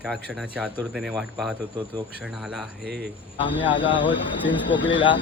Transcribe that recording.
त्या क्षणाची आतुरतेने वाट पाहत होतो, तो क्षण आला आहे. आम्ही आलो आहोत चिंचपोकळीला.